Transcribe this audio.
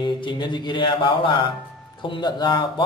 Trình biên dịch IDE báo là không nhận ra.